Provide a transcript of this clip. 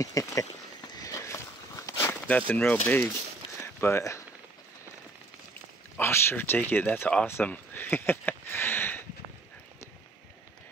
Nothing real big, but I'll sure take it. That's awesome.